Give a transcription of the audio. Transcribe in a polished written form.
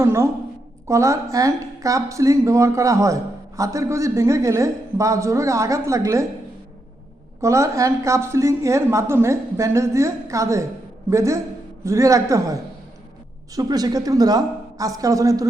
জন্য কলার and cup sling ব্যবহার করা হয়। হাতের কবজি ভেঙে গেলে বা জোরে আঘাত লাগলে কলার and cup sling এর মাধ্যমে ব্যান্ডেজ দিয়ে কাঁধে বেঁধে ঝুলিয়ে রাখতে হয়। সুপ্রিয় শিক্ষার্থী বন্ধুরা, আজকে আলোচনা।